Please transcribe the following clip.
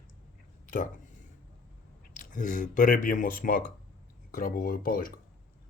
Так. Переб'ємо смак крабової палички.